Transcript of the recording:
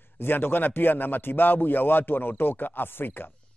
Zinatokana pia na matibabu ya watu wanaotoka Afrika.